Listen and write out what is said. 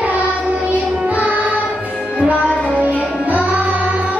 Радует нас, радует нас.